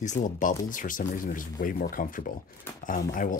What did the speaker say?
These little bubbles, for some reason, are just way more comfortable. I will